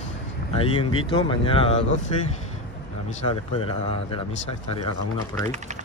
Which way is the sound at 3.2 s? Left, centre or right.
Left.